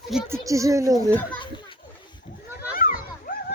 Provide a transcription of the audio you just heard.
Gittikçe şöyle oluyor.